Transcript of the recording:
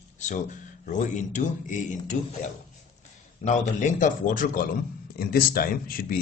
So rho into A into L. Now the length of water column in this time should be